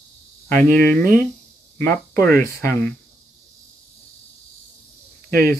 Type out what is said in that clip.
안일미 맞불상. 여기.